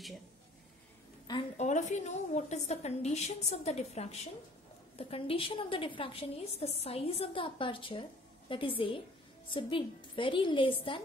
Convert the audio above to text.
And all of you know what is the conditions of the diffraction. The condition of the diffraction is the size of the aperture, that is A, should be very less than